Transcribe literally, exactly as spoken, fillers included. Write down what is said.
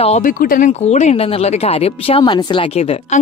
ടോബിക്കുട്ടനും കൂടെ ഉണ്ടെന്നുള്ളൊരു കാര്യം ശ്യാം മനസ്സിലാക്കിയത്.